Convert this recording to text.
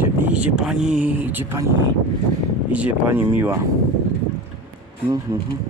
Idzie pani, idzie pani, idzie pani miła.